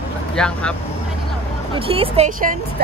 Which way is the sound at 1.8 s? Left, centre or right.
Centre.